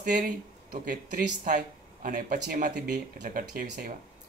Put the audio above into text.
તેરી તો કે 30 થાય અને પછી એમાંથી 2 એટલે કે 28 આવ્યા.